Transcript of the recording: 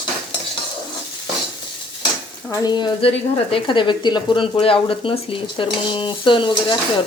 आणि जरी घरात एखाद्या व्यक्तीला पुरणपोळी आवडत नसली तर मग सण वगैरे असल्यावर.